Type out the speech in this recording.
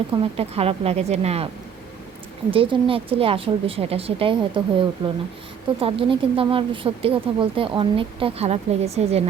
এরকম একটা খারাপ লাগে যে না, যেই জন্য অ্যাকচুয়ালি আসল বিষয়টা সেটাই হয়তো হয়ে উঠলো না। তো তার জন্য কিন্তু আমার সত্যি কথা বলতে অনেকটা খারাপ লেগেছে যে না।